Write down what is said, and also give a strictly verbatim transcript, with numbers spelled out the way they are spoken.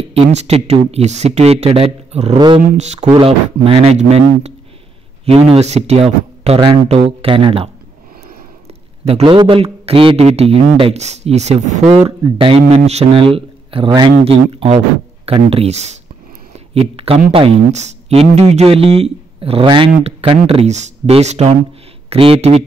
Institute is situated at Rome School of Management, University of Toronto, Canada. The Global Creativity Index is a four-dimensional ranking of countries. It combines individually ranked countries based on creativity.